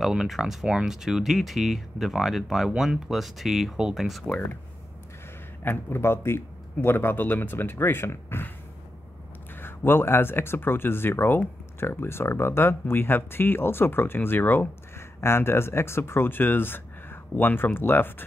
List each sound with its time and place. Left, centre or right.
0.0 s speech: centre
5.6 s speech: left
9.6 s speech: left
15.0 s speech: left